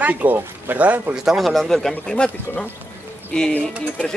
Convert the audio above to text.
¿Verdad? Porque estamos hablando del cambio climático, ¿no? Y